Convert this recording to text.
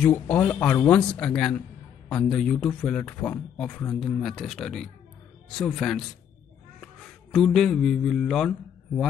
You all are once again on the YouTube platform of Ranjan Math Study. So friends, today we will learn why